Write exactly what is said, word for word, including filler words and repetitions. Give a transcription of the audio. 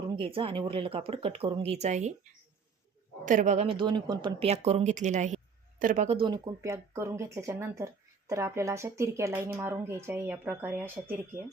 करून घ्यायचं आणि उरलेलं कापड कट करून घ्यायचं आहे. तर बघा, मी दोन्ही कोन पण पॅक करून घेतलेलं आहे. तर बघा, दोन्ही कोन पॅक करून घेतल्याच्या नंतर तर आपल्याला अशा तिरक्या लाईनी मारून घ्यायच्या आहे, या प्रकारे अशा तिरक्या.